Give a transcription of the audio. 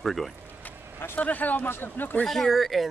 We're going. We're here in